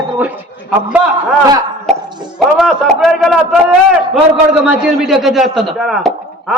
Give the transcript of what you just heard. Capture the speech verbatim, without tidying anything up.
అబ్బా. బాబా సప్లై గల వస్తుంది. కోరు కొడుకు మంచిగా బిడ్డ ఎక్కడ చేస్తుందో. ఆ.